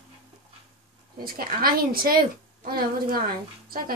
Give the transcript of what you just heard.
Let's get iron too. Oh no, I've already got iron. It's okay.